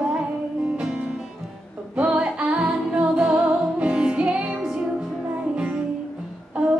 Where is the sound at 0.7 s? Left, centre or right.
Centre.